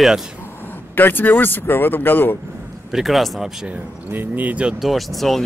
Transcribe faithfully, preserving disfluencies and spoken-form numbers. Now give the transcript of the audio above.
Привет. Как тебе выставка в этом году? Прекрасно вообще. Не, не идет дождь, солнечно.